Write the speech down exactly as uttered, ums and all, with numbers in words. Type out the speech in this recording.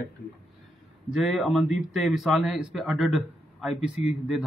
जे अमनदीप ते विशाल है, इस पे अडड I P C दे।